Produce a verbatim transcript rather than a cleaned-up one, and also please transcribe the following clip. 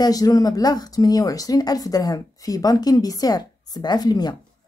تاجر مبلغ ثمانية وعشرين ألف درهم في بنك بسعر سبعة في المية.